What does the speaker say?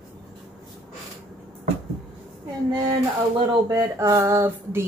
And then a little bit of the